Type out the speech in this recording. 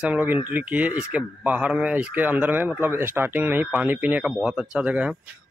हम लोग एंट्री किए, इसके बाहर में, इसके अंदर में मतलब स्टार्टिंग में ही पानी पीने का बहुत अच्छा जगह है।